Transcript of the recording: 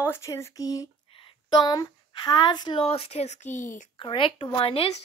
Lost his key. Tom has lost his key. Correct one is